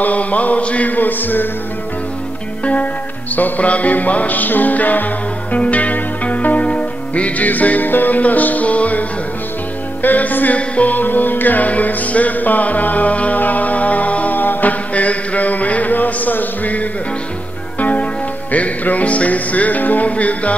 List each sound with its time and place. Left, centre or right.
0.0 s music: left
2.6 s music: left
10.0 s music: left